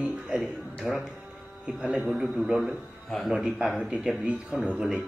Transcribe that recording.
ধৰক সিফালে গ'লো দূৰলৈ, নদী পাৰ হৈ, তেতিয়া ব্ৰিজখন হৈ গ'ল।